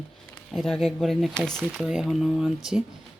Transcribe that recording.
এর আগে একবার এনে খাইছি, তো এখনও আনছি।